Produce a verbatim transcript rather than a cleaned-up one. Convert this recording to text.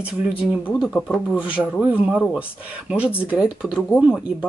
В люди не буду, попробую в жару и в мороз. Может, заиграет по-другому и